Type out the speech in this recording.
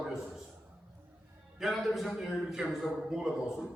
Alabiliyorsunuz. Genelde bizim ülkemizde Muğla'da olsun.